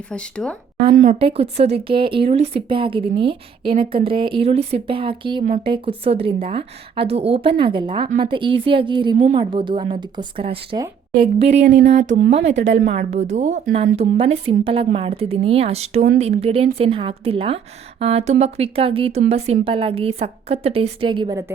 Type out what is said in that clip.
First ನಾನು ಮೊಟ್ಟೆ ಕುದಿಸೋದಕ್ಕೆ ಈರುಳ್ಳಿ ಸಿಪ್ಪೆ ಹಾಕಿದ್ದೀನಿ. ಏನಕ್ಕಂದರೆ ಈರುಳ್ಳಿ ಸಿಪ್ಪೆ ಹಾಕಿ ಮೊಟ್ಟೆ ಕುದಿಸೋದ್ರಿಂದ ಅದು ಓಪನ್ ಆಗಲ್ಲ ಮತ್ತು ಈಸಿಯಾಗಿ ರಿಮೂವ್ ಮಾಡ್ಬೋದು ಅನ್ನೋದಕ್ಕೋಸ್ಕರ ಅಷ್ಟೇ. ಎಗ್ ಬಿರಿಯಾನಿನ ತುಂಬ ಮೆಥಡಲ್ಲಿ ಮಾಡ್ಬೋದು. ನಾನು ತುಂಬಾ ಸಿಂಪಲಾಗಿ ಮಾಡ್ತಿದ್ದೀನಿ, ಅಷ್ಟೊಂದು ಇಂಗ್ರೀಡಿಯೆಂಟ್ಸ್ ಏನು ಹಾಕ್ತಿಲ್ಲ. ತುಂಬ ಕ್ವಿಕ್ಕಾಗಿ, ತುಂಬ ಸಿಂಪಲಾಗಿ, ಸಖತ್ ಟೇಸ್ಟಿಯಾಗಿ ಬರುತ್ತೆ.